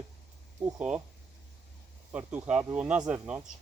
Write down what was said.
Ucho fartucha było na zewnątrz.